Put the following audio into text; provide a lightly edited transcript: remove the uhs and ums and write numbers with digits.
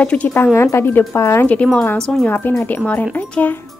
Cuci tangan tadi depan, jadi mau langsung nyuapin adik Moren aja.